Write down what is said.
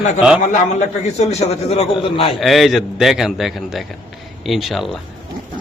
আমার একটা কি 40,000 টাকা কবুতর নাই? এই যে দেখেন দেখেন দেখেন ইনশাল্লাহ।